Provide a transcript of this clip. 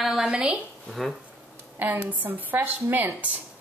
Lemony. And some fresh mint.